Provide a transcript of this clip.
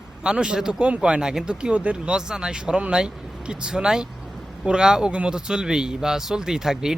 মানুষের তো কম কয় না, কিন্তু কি ওদের লজ্জা নাই, শরম নাই, কিচ্ছু নাই, ওরা ওকে মতো চলবেই বা চলতেই থাকবে।